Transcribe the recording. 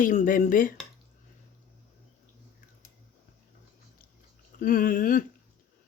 Mbembe.